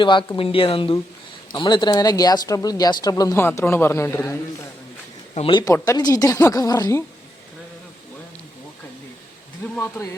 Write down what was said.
വാക്ക് മിണ്ടിയ നന്ദു. നമ്മൾ ഇത്ര നേരം gas trouble gas trouble എന്ന് മാത്രമാണ് പറഞ്ഞുകൊണ്ടിരുന്നത്. നമ്മൾ ഈ പൊട്ടൽ ചീറ്റലെന്നൊക്കെ പറഞ്ഞു. ഇതിന് മാത്രം.